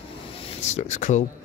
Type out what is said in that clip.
This looks cool.